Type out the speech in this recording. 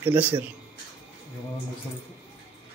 Kila sir. Ayoko na magsalita.